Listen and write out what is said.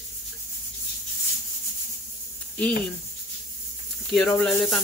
Y quiero hablarle también.